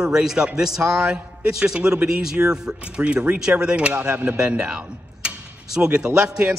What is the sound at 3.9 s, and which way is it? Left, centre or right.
Speech, right.